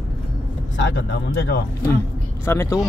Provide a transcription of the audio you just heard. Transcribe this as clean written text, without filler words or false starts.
Xã cần đâu muốn đây rồi. Sao mới tú.